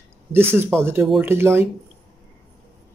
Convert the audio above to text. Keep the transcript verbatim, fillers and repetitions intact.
This is positive voltage line.